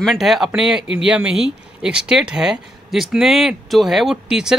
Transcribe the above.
है अपने इंडिया में ही एक स्टेट है जिसने जो है वो टीचर।